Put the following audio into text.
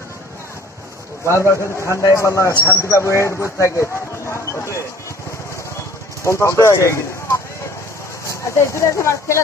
বারবার খালি ঠান্ডায় পাল্লা শান্তি পাবো এর উপর থাকে। 50 টাকা কেজি।